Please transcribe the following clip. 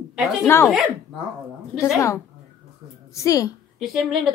I sent No. it to him. Now or now? Just now. See. The same link.